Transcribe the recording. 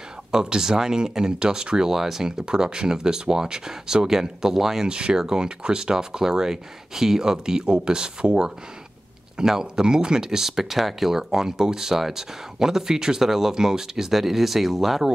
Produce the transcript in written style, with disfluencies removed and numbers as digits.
Of designing and industrializing the production of this watch. So again, the lion's share going to Christophe Claret, he of the Opus 4. Now, the movement is spectacular on both sides. One of the features that I love most is that it is a lateral